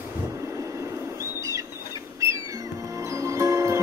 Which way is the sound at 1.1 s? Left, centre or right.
Right.